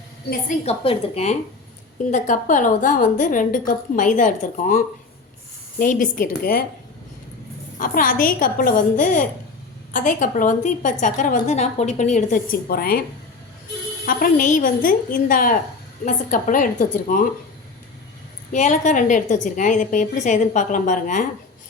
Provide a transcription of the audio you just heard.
Measuring cup எடுத்திருக்கேன். இந்த cup அளவு தான் வந்து 2 கப் மைதா எடுத்திருக்கோம் நெய் பிஸ்கெட்டுக்கு. அப்புறம் அதே கப்பில் வந்து இப்போ சர்க்கரை வந்து நான் பொடி பண்ணி எடுத்து வச்சுக்க போகிறேன். அப்புறம் நெய் வந்து இந்த மெஷர் கப்பில் எடுத்து வச்சுருக்கோம். ஏலக்காய் 2 எடுத்து வச்சுருக்கேன். இதை இப்போ எப்படி செய்யுதுன்னு பார்க்கலாம் பாருங்கள்.